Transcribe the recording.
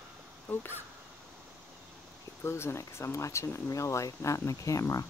Oops. Keep losing it because I'm watching it in real life, not in the camera.